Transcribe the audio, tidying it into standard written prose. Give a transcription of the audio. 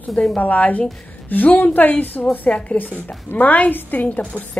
Da embalagem. Junto a isso, você acrescenta mais 30%.